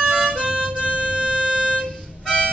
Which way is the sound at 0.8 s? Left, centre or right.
Right.